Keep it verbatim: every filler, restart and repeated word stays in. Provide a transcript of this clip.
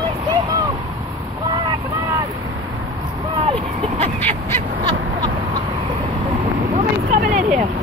These people! Come on, come on! Come on! Nobody's coming in here.